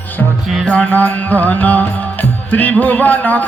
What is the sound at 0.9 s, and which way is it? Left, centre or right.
Music, left.